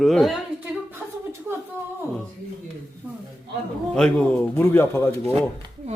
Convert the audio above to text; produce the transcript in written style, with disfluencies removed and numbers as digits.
나야 지금 파스 붙이고 왔어. 아이고 무릎이 아파가지고.